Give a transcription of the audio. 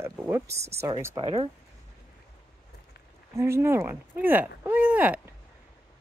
Whoops, sorry, spider. There's another one. Look at that. Look at that.